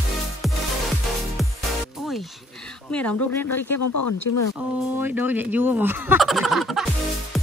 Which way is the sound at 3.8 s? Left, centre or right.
Left.